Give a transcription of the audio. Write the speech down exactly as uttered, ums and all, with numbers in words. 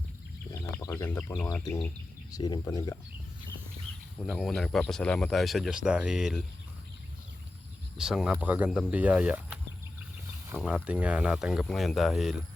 Yan, napakaganda po ng ating siling panigang. Unang-una, nagpapasalamat tayo sa Diyos dahil isang napakagandang biyaya ang ating uh, natanggap ngayon dahil.